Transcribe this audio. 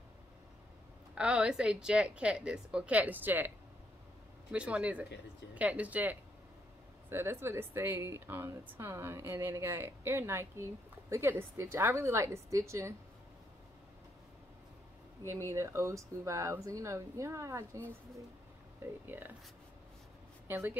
Oh, it's a Jack Cactus or Cactus Jack. Which one is it? Cactus Jack. Cactus Jack. So that's what it say on the tongue. And then it got Air Nike. Look at the stitch. I really like the stitching. Give me the old school vibes. And you know how jeans be. But yeah. And look